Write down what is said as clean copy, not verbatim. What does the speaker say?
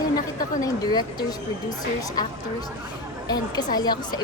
Nakita ko na yung directors, producers, actors, and kasali ako sa